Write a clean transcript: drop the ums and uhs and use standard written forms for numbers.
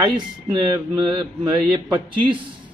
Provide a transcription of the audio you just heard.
ये 25।